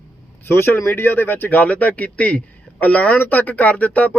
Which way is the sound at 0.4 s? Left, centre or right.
Left.